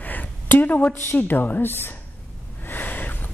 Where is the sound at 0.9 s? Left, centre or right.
Left.